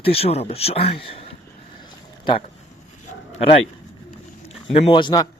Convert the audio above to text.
Ти що робиш? Що? Ай. Так. Рей. Не можна.